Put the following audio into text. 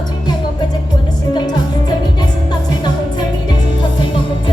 ทุกอย่างออกไปจากหัวและฉันกับเธอจะไม่ได้ฉันตอบสนองของเธอไม่ได้ฉันถอดสมองของเธอ